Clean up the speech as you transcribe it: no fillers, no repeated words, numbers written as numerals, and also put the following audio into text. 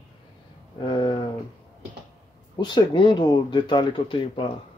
O segundo detalhe que eu tenho para